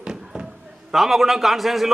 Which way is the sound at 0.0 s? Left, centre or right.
Centre.